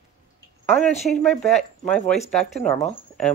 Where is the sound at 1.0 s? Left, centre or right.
Centre.